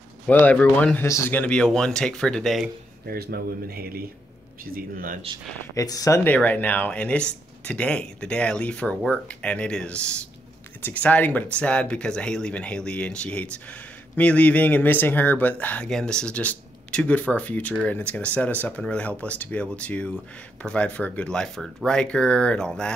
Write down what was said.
Well, everyone, this is going to be a one take for today. There's my woman, Haley. She's eating lunch. It's Sunday right now, and it's today, the day I leave for work, and it's exciting, but it's sad because I hate leaving Haley, and she hates me leaving and missing her. But again, this is just too good for our future, and it's going to set us up and really help us to be able to provide for a good life for Riker.